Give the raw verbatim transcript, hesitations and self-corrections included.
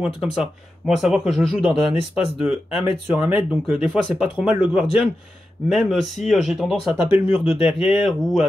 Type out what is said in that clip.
Un truc comme ça. Moi, à savoir que je joue dans un espace de un mètre sur un mètre, donc euh, des fois c'est pas trop mal le Guardian, même si euh, j'ai tendance à taper le mur de derrière ou à